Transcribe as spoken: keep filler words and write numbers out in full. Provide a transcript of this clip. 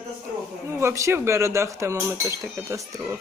Ну, вообще в городах-то, мама, это что катастрофа.